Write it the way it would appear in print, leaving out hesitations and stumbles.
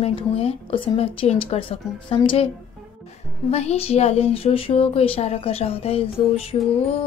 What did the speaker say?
हुए हैं उसे मैं चेंज कर सकूं, समझे। वहीं शियालिन जोशुओ को इशारा कर रहा होता है, जोशुओ।